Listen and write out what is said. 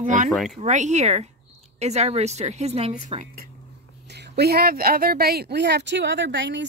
One Frank. Right here is our rooster. His name is Frank. We have two other Bainies.